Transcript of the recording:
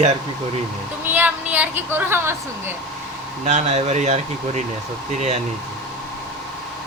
আর কি করিনি। তুমি আপনি আর কি করো আমার সঙ্গে? না না, এবারে আর কি করিনি, সত্যি রে আনিয়েছি।